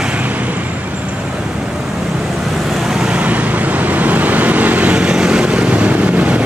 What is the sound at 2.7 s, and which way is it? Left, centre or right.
Vehicle, centre.